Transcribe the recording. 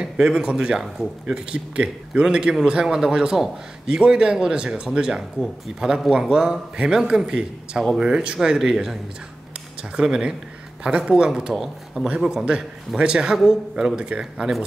웹은 건들지 않고 이렇게 깊게 이런 느낌으로 사용한다고 하셔서 이거에 대한 거는 제가 건들지 않고 이 바닥 보강과 배면 끈피 작업을 추가해드릴 예정입니다. 자, 그러면은 바닥 보강부터 한번 해볼 건데 한번 해체하고 여러분들께 안에 모습.